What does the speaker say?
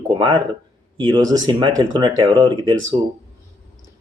కుమార్ ఈరోజు సినిమాకి వెళ్తున్నట్టు ఎవరెవరికి తెలుసు?